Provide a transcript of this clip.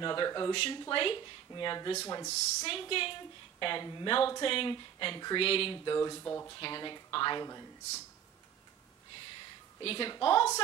Another ocean plate. We have this one sinking and melting and creating those volcanic islands. You can also